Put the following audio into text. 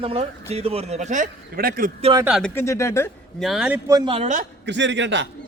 നമ്മൾ ചെയ്തു പോരുന്നത്. പക്ഷേ ഇവിടെ കൃത്യമായിട്ട് അടുക്കും ചിട്ടായിട്ട് ഞാലിപ്പൂവൻ വാഴയുടെ കൃഷി ചെയ്തിരിക്കട്ടാ.